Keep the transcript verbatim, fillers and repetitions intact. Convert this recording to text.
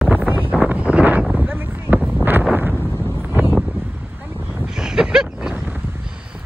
Let me see. Let me see. Let me.